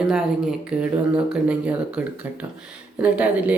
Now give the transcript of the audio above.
നാരങ്ങ കേട് വന്നൊക്കെ ഉണ്ടെങ്കിൽ അതൊക്കെ എടുക്കാം കേട്ടോ. എന്നിട്ട് അതിൽ.